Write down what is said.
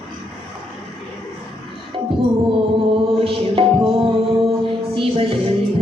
Bho Shambho Shiva.